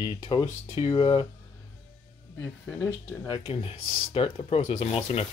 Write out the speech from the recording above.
The toast to be finished, and I can start the process. I'm also going to